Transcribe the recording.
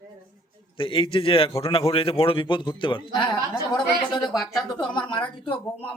তো এই যে যে ঘটনা ঘটে, এতে বড় বিপদ ঘটতে পারত। হ্যাঁ, অনেক বড় বিপদ হতো, বাচ্চা দুটো আমার মারা যেত, বৌমা।